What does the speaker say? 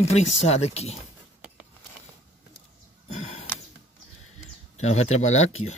Imprensada aqui. Então ela vai trabalhar aqui, ó.